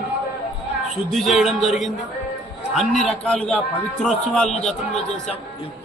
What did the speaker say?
శుద్ధి చేయడం జరిగింది. అన్ని రకాలుగా పవిత్రోత్సవాలను గతంలో చేశాం.